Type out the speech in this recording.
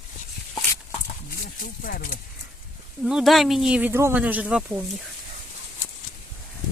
Я що вперше. Ну, дай мені відро, у мене вже два повних.